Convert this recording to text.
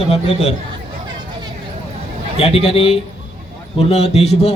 भांबळेकर या ठिकाणी पूर्ण देशभर.